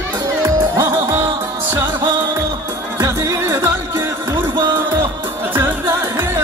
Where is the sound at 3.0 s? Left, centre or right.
Right.